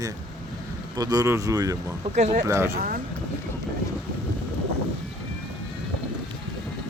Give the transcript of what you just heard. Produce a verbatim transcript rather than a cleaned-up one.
Подорожуємо Покажи по пляжу. Океан.